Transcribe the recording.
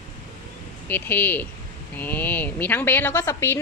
เท่ๆนี่มีทั้ง base แล้วก็ spin.